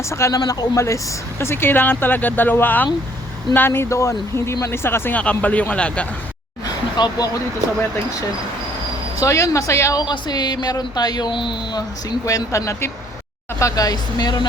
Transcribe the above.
Saka naman ako umalis. Kasi kailangan talaga dalawa ang nanny doon. Hindi man isa kasi nga kambal yung alaga. Nakaupo ako dito sa waiting shed. So ayun, masaya ako kasi meron tayong 50 na tip. Pa guys, meron na.